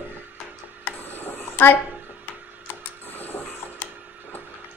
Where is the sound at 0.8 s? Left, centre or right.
Left.